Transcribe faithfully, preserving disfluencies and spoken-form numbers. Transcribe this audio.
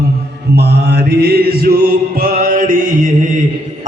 મારી ઝૂંપડીએ.